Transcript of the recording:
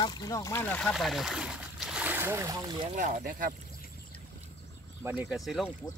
ครับพี่น้องมาแล้วครับ บัดนี้ลงฮ่องเหนียงแล้วนะครับ บัดนี้ก็สิลงกุด